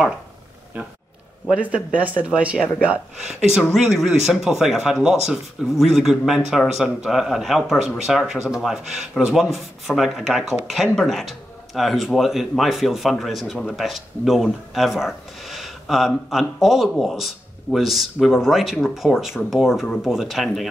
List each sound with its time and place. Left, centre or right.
1.5 s speech: centre